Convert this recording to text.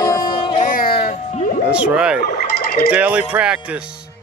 Air. That's right. A daily practice.